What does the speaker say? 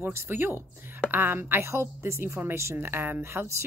Works for you. I hope this information helps you.